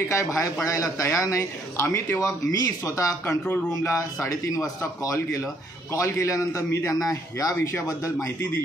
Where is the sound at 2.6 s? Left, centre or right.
Left.